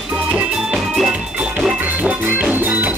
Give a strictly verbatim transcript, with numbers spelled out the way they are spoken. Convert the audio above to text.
(no speech)